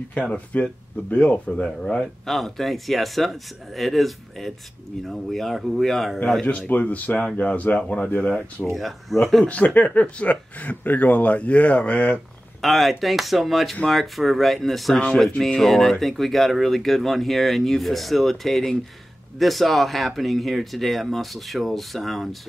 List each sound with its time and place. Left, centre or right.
0.2 s speech: left
2.2 s speech: centre
6.7 s speech: left
8.7 s speech: centre
9.8 s speech: left
12.6 s speech: centre